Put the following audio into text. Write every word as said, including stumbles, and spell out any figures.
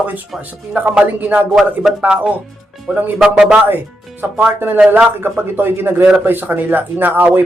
Sa pinakamaling ginagawa ng ibang tao o ng ibang babae sa partner ng lalaki kapag ito ay hindi nagre-reply sa kanila, inaaway.